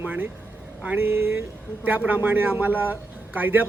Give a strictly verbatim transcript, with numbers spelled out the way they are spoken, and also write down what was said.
आणि त्याप्रमाणे आम्हाला कायद्या.